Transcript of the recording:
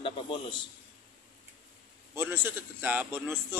Dapat bonus. Bonus itu tetap, bonus itu.